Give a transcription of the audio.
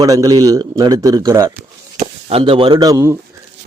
படங்களில் நடித்திருக்கிறார். அந்த வருடம்.